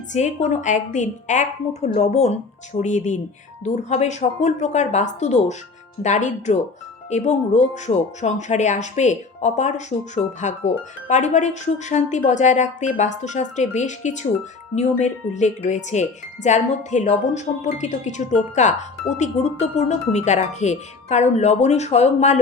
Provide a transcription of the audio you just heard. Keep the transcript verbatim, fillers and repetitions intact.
যে কোনো একদিন এক মুঠো লবণ ছড়িয়ে দিন, দূর হবে সকল প্রকার বাস্তুদোষ, দারিদ্র্য এবং রোগ শোক। সংসারে আসবে অপার সুখ সৌভাগ্য। পারিবারিক সুখ শান্তি বজায় রাখতে বাস্তুশাস্ত্রে বেশ কিছু নিয়মের উল্লেখ রয়েছে, যার মধ্যে লবণ সম্পর্কিত কিছু টোটকা অতি গুরুত্বপূর্ণ ভূমিকা রাখে। কারণ লবণে স্বয়ং মা।